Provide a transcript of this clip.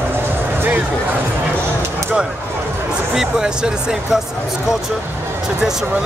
Good. It's a people that share the same customs, culture, tradition, religion.